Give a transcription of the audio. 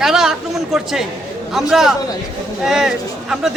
কারা আক্রমণ করছে আমরা।